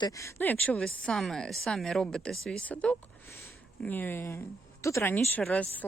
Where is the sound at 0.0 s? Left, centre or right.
Centre.